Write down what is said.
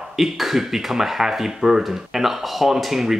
It could become a heavy burden and a haunting